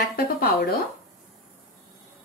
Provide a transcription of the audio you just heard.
Black pepper powder.